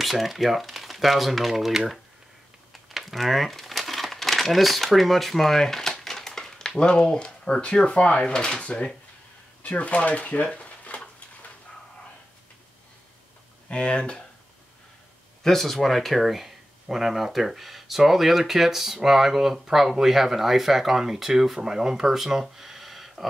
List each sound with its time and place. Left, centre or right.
0.0 s speech: centre
1.5 s speech: centre
2.7 s crumpling: centre
6.8 s speech: left
8.3 s speech: left
9.6 s speech: left
13.7 s speech: left
15.4 s speech: centre